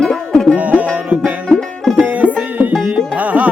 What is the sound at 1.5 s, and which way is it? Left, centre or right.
Music, centre.